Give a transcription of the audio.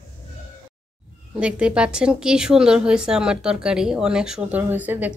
দেখতেই পাচ্ছেন কি সুন্দর হয়েছে আমার তরকারি, অনেক সুন্দর হয়েছে।